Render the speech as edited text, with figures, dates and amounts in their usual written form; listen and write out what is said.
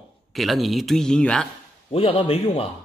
给了你一堆银元。我要它没用啊。